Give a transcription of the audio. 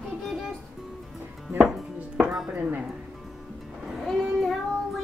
To do this? No, you can just drop it in there. And then how will we